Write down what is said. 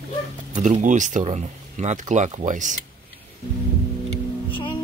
В другую сторону, not clockwise.